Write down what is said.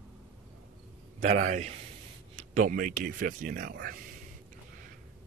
That I don't make $8.50 an hour.